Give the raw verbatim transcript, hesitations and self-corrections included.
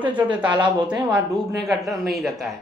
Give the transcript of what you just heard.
छोटे छोटे तालाब होते हैं, वहाँ डूबने का डर नहीं रहता है।